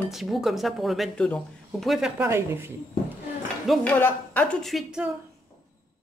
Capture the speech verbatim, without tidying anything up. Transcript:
Un petit bout comme ça pour le mettre dedans. Vous pouvez faire pareil, les filles. Donc voilà, à tout de suite.